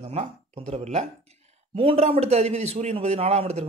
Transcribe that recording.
இருந்தோம்னா தொந்தரவு இல்லை. மூன்றாம் இடத்து அதிபதி சூரியன் பதி நாலாம் இடத்திற்கு.